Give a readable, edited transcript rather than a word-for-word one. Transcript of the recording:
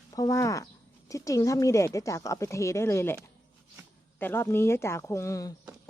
เพราะว่าที่จริงถ้ามีแดดยายจ๋าก็เอาไปเทได้เลยแหละ แต่รอบนี้ยายจ๋าคง